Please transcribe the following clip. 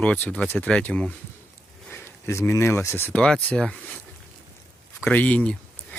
Році, в 23-му, змінилася ситуація в країні.